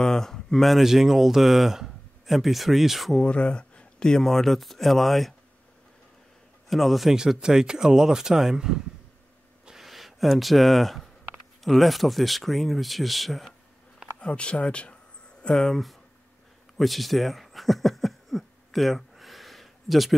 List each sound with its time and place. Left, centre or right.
0.0 s speech: centre
3.2 s speech: centre
6.7 s speech: centre
14.2 s speech: centre
15.4 s speech: centre
16.7 s a sound: centre